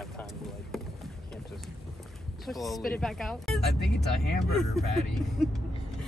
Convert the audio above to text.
Have time to, like, can't just slowly. Spit it back out. I think it's a hamburger patty.